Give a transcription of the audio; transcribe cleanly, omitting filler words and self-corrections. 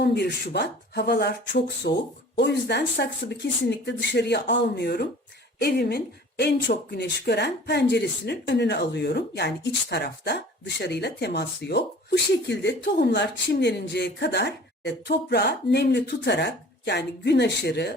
11 Şubat, havalar çok soğuk. O yüzden saksımı kesinlikle dışarıya almıyorum. Evimin en çok güneş gören penceresinin önüne alıyorum. Yani iç tarafta, dışarıyla teması yok. Bu şekilde tohumlar çimleninceye kadar toprağı nemli tutarak, yani gün aşırı.